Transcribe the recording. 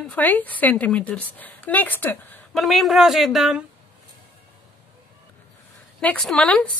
5 centimeters. Next మనం ఏం draw చేద్దాం? నెక్స్ట్ మనం